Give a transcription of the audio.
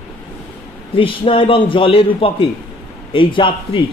তৃষ্ণা এবং জলের রূপকে এই যাত্রীর।